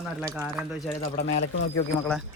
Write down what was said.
അറിയില്ല. കാരണം എന്താ വെച്ചാൽ അവിടെ മേലേക്ക് നോക്കി നോക്കി മക്കളെ.